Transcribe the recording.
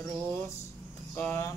Terus kon.